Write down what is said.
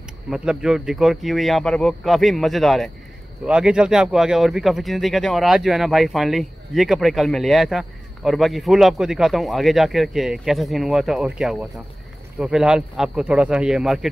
मतलब जो डिकोर की हुई है यहाँ पर वो काफ़ी मज़ेदार है। तो आगे चलते हैं, आपको आगे और भी काफ़ी चीज़ें दिखाते हैं। और आज जो है ना भाई फाइनली ये कपड़े कल मैं ले आया था और बाकी फुल आपको दिखाता हूँ आगे जाकर के कैसा सीन हुआ था और क्या हुआ था। तो फिलहाल आपको थोड़ा सा ये मार्केट।